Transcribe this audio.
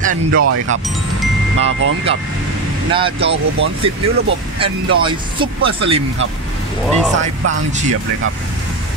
Android ครับ มาพร้อมกับ หน้าจอหัวบอล10 นิ้วระบบ Android Super Slim ครับ ดีไซน์บางเฉียบเลยครับ